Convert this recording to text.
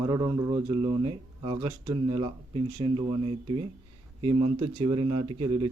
మరో 2 రోజుల్లోనే ఆగస్టు నెల పెన్షన్లు అనేటివి ఈ మంత్ చివరి నాటికి రిలీజ్.